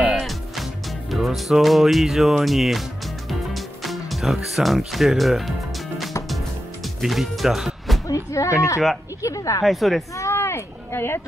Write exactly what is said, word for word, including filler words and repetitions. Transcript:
予想以上にたくさん来てる。ビビった。こんにちは。こんにちは。池部さん。はい、そうです。はい。ありがと